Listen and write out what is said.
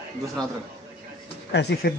दूसरा हाथ रख। ऐसी फिर।